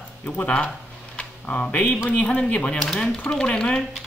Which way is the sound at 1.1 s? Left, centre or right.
Left.